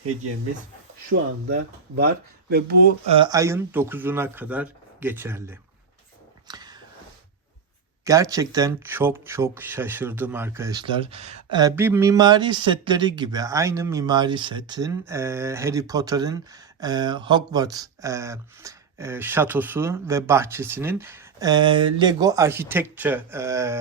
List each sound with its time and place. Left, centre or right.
1.1 s speech: right
2.5 s speech: right
3.2 s speech: centre
6.5 s a sound: centre
8.0 s speech: centre